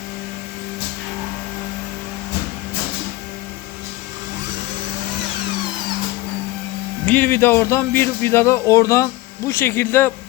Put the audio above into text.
Bir vida oradan, bir vida da oradan, bu şekilde.